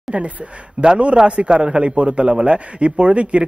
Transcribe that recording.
தனுசு. தனுர் ராசிக்காரர்களை பொறுத்தளவுல இப்பொழுதைக்கு.